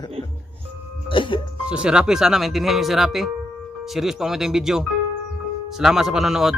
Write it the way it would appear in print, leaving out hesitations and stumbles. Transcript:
So si Rapi, sana maintindihan niyo si Rapi. Serious pa mo itong video. Salamat sa panonood.